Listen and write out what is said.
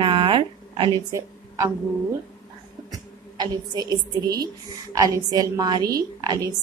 अनार, अलिफ से अंगूर, अलिफ से स्त्री, अलिफ से अलमारी, अलिफ।